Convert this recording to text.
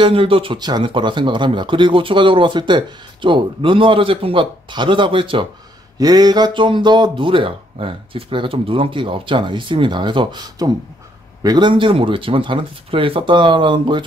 재현율도 좋지 않을 거라 생각을 합니다. 그리고 추가적으로 봤을 때 좀 르누아르 제품과 다르다고 했죠. 얘가 좀 더 누래요. 네, 디스플레이가 좀 누런기가 없지 않아 있습니다. 그래서 좀 왜 그랬는지는 모르겠지만 다른 디스플레이 썼다라는 거에.